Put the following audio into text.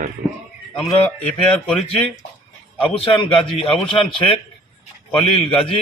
আমরা এফআইআর করেছি। আবুসান গাজী, আবুসান শেখ, খলিল গাজী।